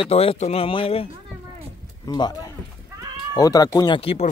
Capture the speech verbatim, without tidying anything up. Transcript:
Esto, esto no se mueve. Vale. Otra cuña aquí, por